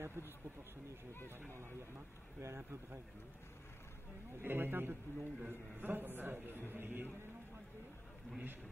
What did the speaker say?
Un peu disproportionnée, j'ai l'impression, dans l'arrière-main. Elle est un peu brève, non? Elle pourrait être un peu plus longue. Le 25 février.